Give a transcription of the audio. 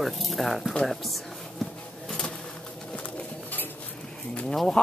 Clips. No.